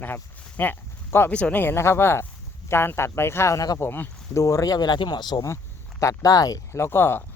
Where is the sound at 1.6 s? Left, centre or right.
Left.